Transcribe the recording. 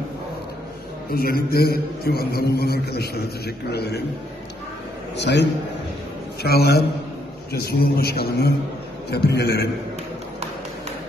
Özellikle divanda bulunan arkadaşlara teşekkür ederim. Sayın Çağlayan Cesur Başkanı'nı tebrik ederim.